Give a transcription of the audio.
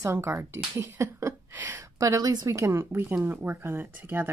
on guard duty. But at least we can work on it together.